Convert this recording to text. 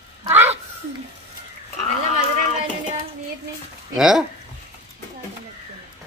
നല്ല മധുരം ഉണ്ടായിരുന്നു നീരിന്. ഏ?